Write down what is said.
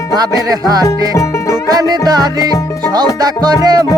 ভাবের হাটে দোকানদারি সৌদা করে।